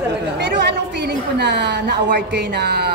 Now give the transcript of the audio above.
Pero anong feeling ko na na-award kayo na?